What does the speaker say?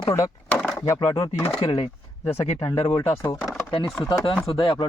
Product ह्या प्लॉटवरती use केलेलं आहे, जसं की थंडर बोल्ट असो, त्यांनी सुतातोयनसुद्धा या प्लॉट.